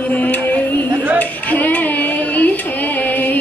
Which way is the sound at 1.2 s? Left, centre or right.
Left.